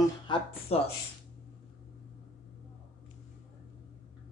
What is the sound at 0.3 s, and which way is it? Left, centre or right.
Speech, centre.